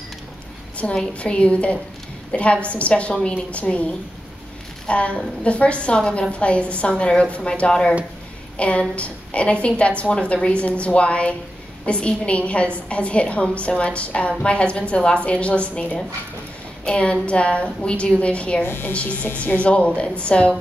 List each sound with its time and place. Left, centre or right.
0.8 s a woman's voice: left
18.6 s speech: left
19.3 s a woman's voice: left